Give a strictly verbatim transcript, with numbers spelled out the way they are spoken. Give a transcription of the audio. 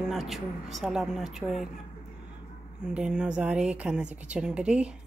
ናችሁ? ሰላም ናችሁ ወይ? እንዴት ነው? ዛሬ ከነፂ Kitchen እንግዲህ።